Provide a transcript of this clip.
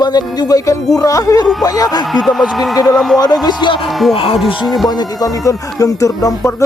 Banyak juga ikan gurame rupanya. Kita masukin ke dalam wadah guys ya. Wah, di sini banyak ikan-ikan yang terdampar.